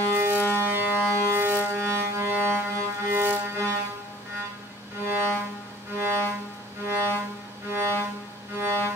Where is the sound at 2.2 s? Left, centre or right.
Right.